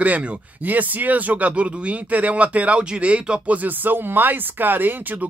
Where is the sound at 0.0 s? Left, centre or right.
Right.